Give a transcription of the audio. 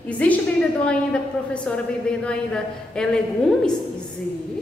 Existe vendedor ainda, professora, vendendo ainda legumes? Existe.